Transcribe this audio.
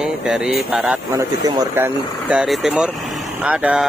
Dari barat menuju timur, dan dari timur ada